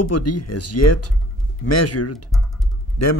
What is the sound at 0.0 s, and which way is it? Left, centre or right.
Speech, left.